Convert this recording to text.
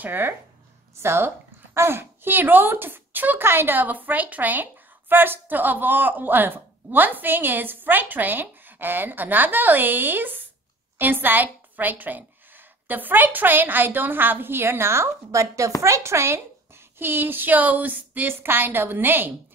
So he wrote two kind of freight train. First of all, one thing is freight train, and another is inside freight train. The freight train I don't have here now, but the freight train, he shows this kind of name.